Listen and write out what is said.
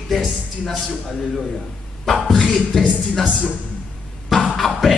Destination. Alléluia. Par prédestination. Par appel.